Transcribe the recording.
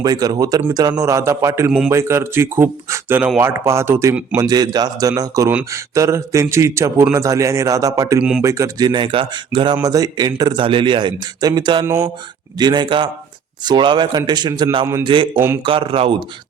मुंबईकर. हो, तर मित्रांनो, राधा पाटील मुंबईकरची खूप जण वाट पाहत होते, म्हणजे जास्त जण करून, तर त्यांची इच्छा पूर्ण झाली आणि राधा पाटील मुंबईकर जे नाही का घरामध्ये एंटर झालेली आहे. तर मित्रांनो, जे नाही का 16व्या कंटेस्टंटचं नाव म्हणजे ओमकार राऊत.